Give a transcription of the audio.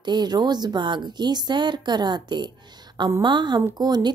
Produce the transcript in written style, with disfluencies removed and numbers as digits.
रोज बाग की सैर कराते। अम्मा हमको।